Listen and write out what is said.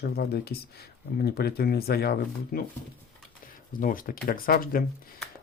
Влади, якісь маніпулятивні заяви будуть. Ну, знову ж таки, як завжди.